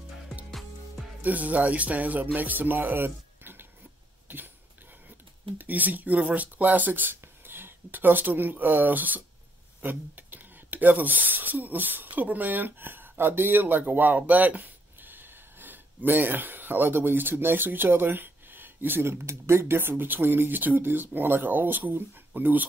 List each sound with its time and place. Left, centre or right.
0.5 s music: centre
1.2 s speech: right
5.6 s speech: right